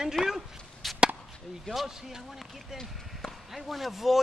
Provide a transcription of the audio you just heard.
Andrew, there you go. See, I want to keep them, I want to avoid.